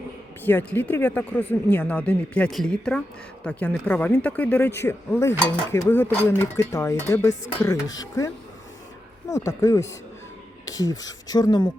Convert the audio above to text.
5 літрів, я так розумію. Ні, на 1,5 літра. Так, я не права. Він такий, до речі, легенький, виготовлений в Китаї, де без кришки. Ну, такий ось ківш в чорному.